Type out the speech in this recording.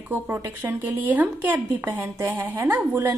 को प्रोटेक्शन के लिए हम कैप भी पहनते हैं, है ना, वुलन।